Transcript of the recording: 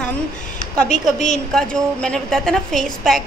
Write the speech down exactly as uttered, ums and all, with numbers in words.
हम कभी कभी इनका जो मैंने बताया था ना फेस पैक।